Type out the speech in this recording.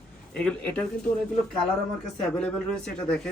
এটার কিন্তু অনেকগুলো কালার আমার কাছে অ্যাভেলেবেল রয়েছে। এটা দেখেন।